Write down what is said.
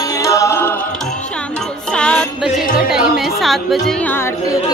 शाम को 7 बजे का टाइम है, 7 बजे यहाँ आरती होती है।